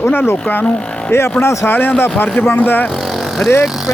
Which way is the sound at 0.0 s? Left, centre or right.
Left.